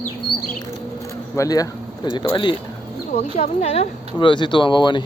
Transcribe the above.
Balik lah. Tu je kat balik. Oh, kerja penat lah. Duduk situ orang bawah ni.